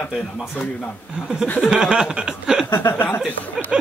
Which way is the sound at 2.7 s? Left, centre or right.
Left.